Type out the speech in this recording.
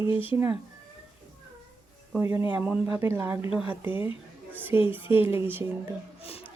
গিয়েছি না, ওই জন্য এমনভাবে লাগলো হাতে, সেই সেই লেগেছে কিন্তু।